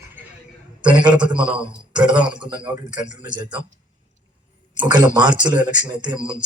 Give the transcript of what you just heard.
పెనగడపతి మనం పెడదాం అనుకున్నాం కాబట్టి ఇది కంటిన్యూ చేద్దాం. ఒకవేళ మార్చిలో ఎలక్షన్ అయితే.